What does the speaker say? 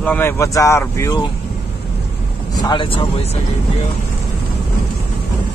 लमही बजार भ्यू 6:30 भइसकेको थियो।